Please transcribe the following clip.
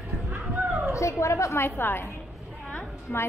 Chick, what about Mai Tai? Huh? Mai.